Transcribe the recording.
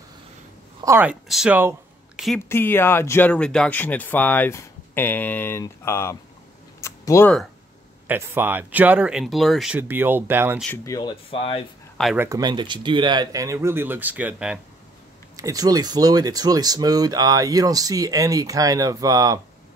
All right, so keep the judder reduction at 5 and blur at 5. Judder and blur should be all balanced, should be all at 5. I recommend that you do that, and it really looks good, man. It's really fluid, it's really smooth. You don't see any kind of